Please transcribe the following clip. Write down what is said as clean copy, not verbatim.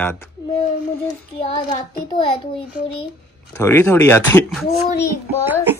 याद? मुझे उसकी याद आती तो है थोड़ी थोड़ी। थोड़ी थोड़ी आती है। थोड़ी बस।